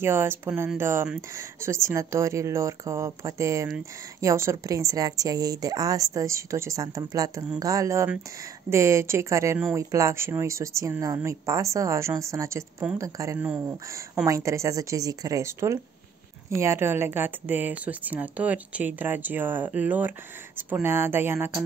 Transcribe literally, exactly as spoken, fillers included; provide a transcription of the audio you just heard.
Spunând susținătorilor că poate i-au surprins reacția ei de astăzi și tot ce s-a întâmplat în gală. De cei care nu îi plac și nu îi susțin, nu-i pasă, a ajuns în acest punct în care nu o mai interesează ce zic restul. Iar legat de susținători, cei dragi lor, spunea Diana că